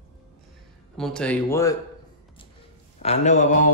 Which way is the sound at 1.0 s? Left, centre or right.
Centre.